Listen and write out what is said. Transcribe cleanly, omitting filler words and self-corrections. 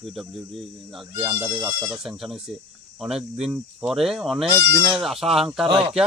PWD যে আন্ডারে রাস্তাটা স্যাংশন হয়েছে, অনেক দিন পরে, অনেক দিনের আশা আকাঙ্ক্ষা রাখিয়া।